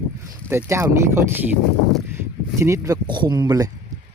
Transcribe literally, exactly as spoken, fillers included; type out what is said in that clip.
แต่เจ้านี้เขาฉีด ชนิดว่าคุมไปเลย